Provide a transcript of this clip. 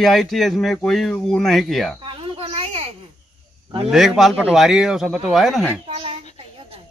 आई थी, इसमें कोई वो नहीं किया। कानून को नहीं आए हैं, लेखपाल पटवारी और सब तो आए ना है।